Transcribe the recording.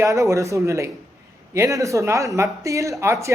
ஒரு சூழ்நிலை. ஏனென்று சொன்னால் மத்தியில் ஆட்சி